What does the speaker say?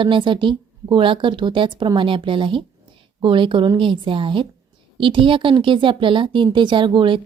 करण्यासाठी गोळा करतो त्याचप्रमाणे आपल्याला हे गोळे करून घ्यायचे आहेत. इथे या कणकेचे आपल्याला 3 ते 4 गोळे.